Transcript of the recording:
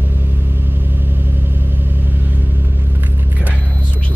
Okay, switch.